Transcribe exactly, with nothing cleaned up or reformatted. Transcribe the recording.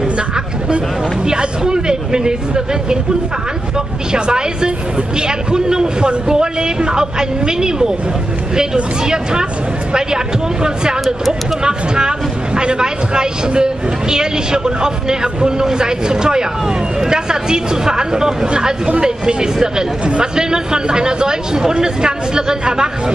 Akten, die als Umweltministerin in unverantwortlicher Weise die Erkundung von Gorleben auf ein Minimum reduziert hat, weil die Atomkonzerne Druck gemacht haben, eine weitreichende, ehrliche und offene Erkundung sei zu teuer. Das hat sie zu verantworten als Umweltministerin. Was will man von einer solchen Bundeskanzlerin erwarten?